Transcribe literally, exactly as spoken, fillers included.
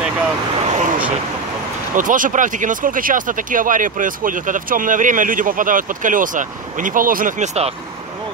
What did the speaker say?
Яка порушує. Вот в вашей практике, насколько часто такие аварии происходят, когда в темное время люди попадают под колеса в неположенных местах? Ну,